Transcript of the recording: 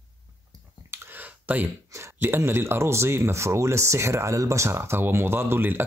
طيب، لأن للأرز مفعول السحر على البشرة، فهو مضاد.